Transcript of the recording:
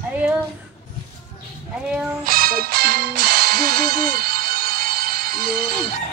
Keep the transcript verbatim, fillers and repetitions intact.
Ayo. Ayo. Five, six. Go, go, go. No.